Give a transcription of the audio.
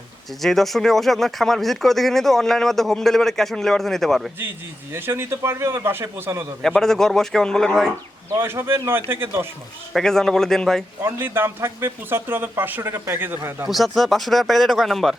যে দর্শক নিয়ে অবশ্যই আপনার খামার ভিজিট করে দেখে নিতে, অনলাইনের মাধ্যমে home delivery, cash on delivery নিতে পারবে। জি জি জি, এসেও নিতে পারবে, আবার বাসায় পৌঁছানো যাবে। এবারে যে গড় বয়স কেমন বলেন ভাই? বয়স হবে 9 থেকে 10 মাস। প্যাকেজ দামটা বলে দিন ভাই। অনলি দাম থাকবে 75,500 টাকা প্যাকেজে ভাই দাম। 75,500 টাকার প্যাকেজ, এটা কয় নাম্বার?